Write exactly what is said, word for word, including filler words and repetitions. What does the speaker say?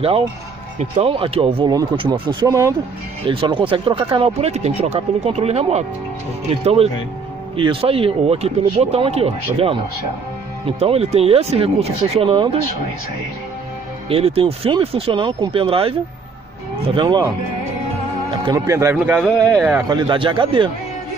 Legal? Então, aqui ó, o volume continua funcionando. Ele só não consegue trocar canal por aqui, tem que trocar pelo controle remoto. Então ele... Isso aí, ou aqui pelo botão aqui, ó, tá vendo? Então ele tem esse recurso funcionando. Ele tem o filme funcionando com o pendrive. Tá vendo lá? É porque no pendrive, no caso, é a qualidade H D.